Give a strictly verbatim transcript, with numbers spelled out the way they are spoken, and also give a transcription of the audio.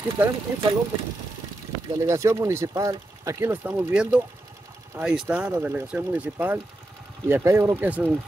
Aquí tenemos un salón de delegación municipal. Aquí lo estamos viendo. Ahí está la delegación municipal. Y acá yo creo que es un